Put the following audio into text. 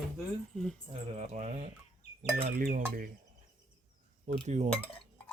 வந்து அது வர்றேன், இங்கே அள்ளிவோம், அப்படியே ஊற்றிக்குவோம்.